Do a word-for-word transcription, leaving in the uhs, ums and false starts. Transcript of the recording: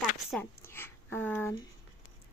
Так, все. А,